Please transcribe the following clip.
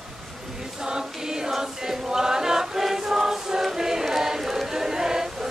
Tu sentis dans ses voix la présence réelle de l'être.